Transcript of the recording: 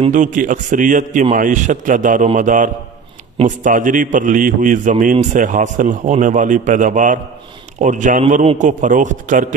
हिंदू की अक्सरियत की मईशत का दारोमदार मुस्ताजरी पर ली हुई ज़मीन से हासिल होने वाली पैदावार और जानवरों को फ़रोख्त करके।